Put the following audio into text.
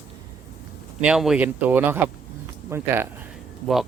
แนวบ่เห็นโตเนาะครับ มันก็ บอก